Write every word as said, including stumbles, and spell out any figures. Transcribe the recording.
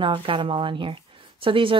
No, I've got them all on here. So these are